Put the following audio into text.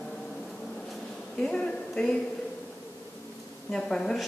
Ir taip nepamirštant.